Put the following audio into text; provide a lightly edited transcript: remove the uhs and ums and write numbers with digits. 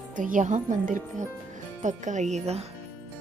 तो यहाँ मंदिर पे आप पक्का आइएगा।